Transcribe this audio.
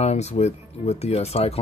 Times with the Cyclone.